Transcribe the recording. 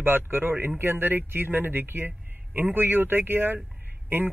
बात करो और इनके अंदर एक चीज़ मैंने देखी है, इनको ये होता है कि यार।